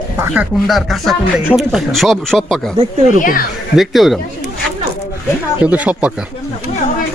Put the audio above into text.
পাকা কুন্ডা আর কাঁচা কুন্ডা সবই পাকা। সব সব পাকা। দেখতে ওরকম। দেখতে ওইরকম, কিন্তু সব পাকা।